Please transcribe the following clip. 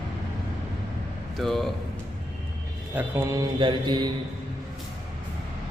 তো এখন গাড়িটি।